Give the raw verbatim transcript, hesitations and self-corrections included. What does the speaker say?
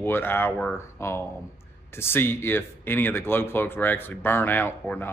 What our, um, to see if any of the glow plugs were actually burnt out or not.